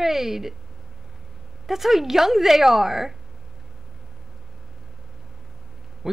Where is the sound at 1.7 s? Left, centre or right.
Centre.